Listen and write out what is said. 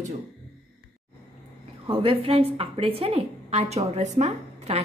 હવે ફ્રેન્ડ્સ, આપણે છે ને આ ચોરસમાં.